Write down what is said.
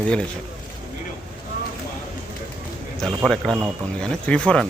వేసారు. తెలపర ఎక్కడన్నా ఒకటి ఉంది కానీ 3-4 అండి.